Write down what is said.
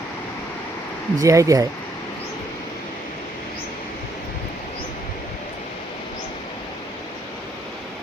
जे आहे ते आहे.